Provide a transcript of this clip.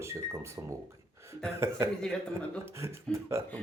Ще комсомолкою. Да, в 79 году. Да.